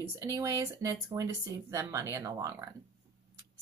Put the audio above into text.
Anyways, and it's going to save them money in the long run.